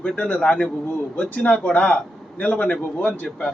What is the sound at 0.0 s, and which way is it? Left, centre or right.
A man's voice, centre.